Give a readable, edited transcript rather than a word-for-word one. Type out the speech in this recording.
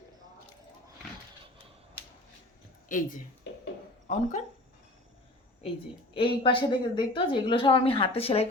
এই যে অন কর, এই যে এই পাশে দেখতো যে এগুলো সব আমি হাতে সেলাই।